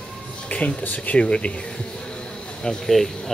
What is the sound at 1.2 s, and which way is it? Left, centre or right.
Speech, left.